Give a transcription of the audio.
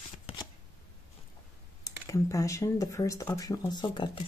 Compassion, the first option also got the